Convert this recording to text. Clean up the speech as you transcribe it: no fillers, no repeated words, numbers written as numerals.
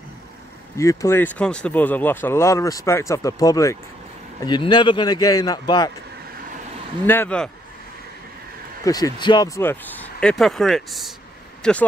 You police constables have lost a lot of respect of the public, and you're never going to gain that back. Never. Because your job's worth hypocrites. Just